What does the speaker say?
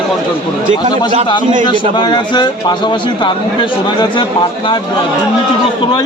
যেখানে পাশাপাশি তার মুখে শোনা গেছে, পাটনায় দুর্নীতিগ্রস্তরাই।